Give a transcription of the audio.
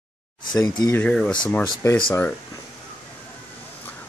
Saint E here with some more space art.